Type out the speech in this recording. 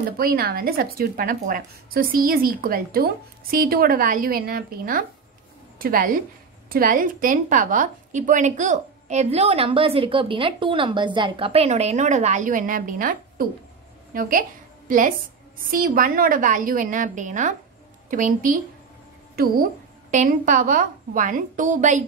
போய் நான் வந்து சப்ஸ்டியூட் பண்ண போகிறேன். So C is equal to C டூவோட வேல்யூ என்ன அப்படின்னா 12 12 10 பவர். இப்போ எனக்கு எவ்வளோ நம்பர்ஸ் இருக்குது அப்படின்னா டூ நம்பர்ஸ் தான் இருக்குது. அப்போ என்னோட வேல்யூ என்ன அப்படின்னா 2. Okay, plus C ஒன்னோட வேல்யூ என்ன அப்படின்னா 22 10 power 1 2 by.